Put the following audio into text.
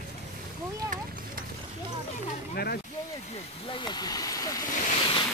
Na razie. Jedzie, źle jedzie.